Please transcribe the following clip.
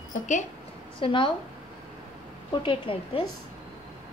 Okay, so now put it like this.